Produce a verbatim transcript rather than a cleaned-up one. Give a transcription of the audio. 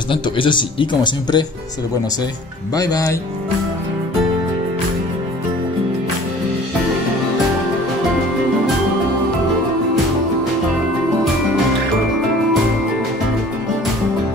Tanto, eso sí, y como siempre, se lo bueno sé. Bye bye.